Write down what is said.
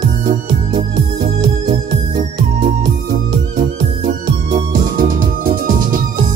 (no speech)